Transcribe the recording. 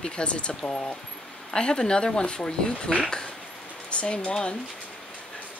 Because it's a ball. I have another one for you, Pook. Same one.